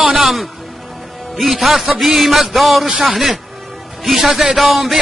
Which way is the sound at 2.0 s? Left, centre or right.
Centre.